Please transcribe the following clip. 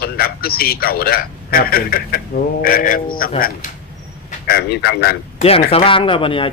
นดับคือ49เด้อ ครับผมโอ้ เออมีซ้ำนั้น เออมีซ้ำนั้น แจ้งสว่างแล้วบัดนี้อา